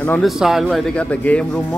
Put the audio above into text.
And on this side, like they got the game room.